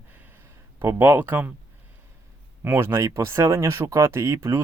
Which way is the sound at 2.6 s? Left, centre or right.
Right.